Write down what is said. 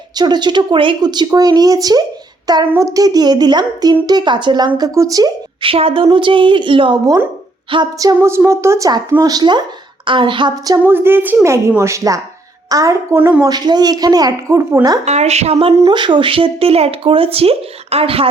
ছোট ছোট করেই কুচি করে নিয়েছি। তার মধ্যে দিয়ে দিলাম 3টে কাঁচা লঙ্কা কুচি, স্বাদ অনুযায়ী লবণ, হাফ চামচ মতো চাট মশলা আর হাফ চামচ দিয়েছি ম্যাগি মশলা। আর কোনো মশলাই এখানে অ্যাড করবো না। আর সামান্য সর্ষের তেল অ্যাড করেছি। আর।